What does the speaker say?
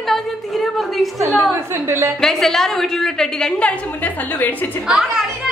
ഞാൻ തീരെ പ്രതീക്ഷിച്ചില്ല. ഗൈസ്, എല്ലാവരും വീട്ടിലുള്ള ടെഡി രണ്ടാഴ്ച മുന്നേ സല്ലു മേടിച്ചു.